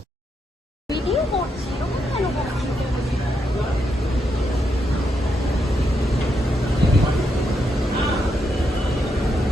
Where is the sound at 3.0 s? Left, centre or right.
Centre.